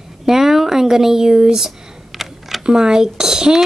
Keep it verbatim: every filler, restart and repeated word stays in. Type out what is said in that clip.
Now I'm gonna use my